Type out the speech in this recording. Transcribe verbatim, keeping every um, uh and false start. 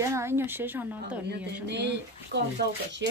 Nó nhau sẽ cho nó tự nhiên con đâu có xe.